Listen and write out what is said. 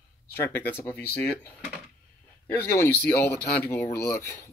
Let's try to pick this up if you see it. Here's a good one you see all the time people overlook.